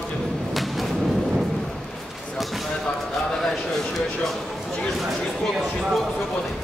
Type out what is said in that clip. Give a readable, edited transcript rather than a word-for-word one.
Да, еще, еще, еще. Через корпус, через корпус работай.